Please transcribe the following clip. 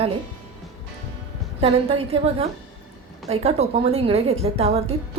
आले. त्यानंतर इथे बघा, एका टोपामध्ये इंगळे घेतले, त्यावरती.